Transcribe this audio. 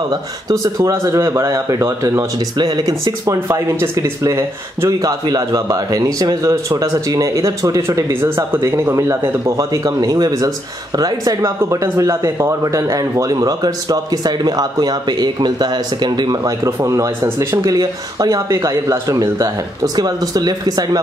होगा तो उससे थोड़ा सा जो है बड़ा यहाँ पे dot notch display है, लेकिन 6.5 इंचेस की डिस्प्ले है जो कि काफी लाजवाब बात है। नीचे में जो छोटा सा चीन है, इधर छोटे छोटे बिजल्स आपको देखने को मिल जाते हैं, तो बहुत ही कम नहीं हुए बिजल्स। राइट साइड में आपको बटन्स मिल जाते हैं, power button and volume rockers. Top की साइड में आपको यहाँ पे एक मिलता है secondary microphone noise cancellation के लिए, और यहाँ पे एक IR blaster मिलता है। उसके बाद दोस्तों लेफ्ट की साइड में।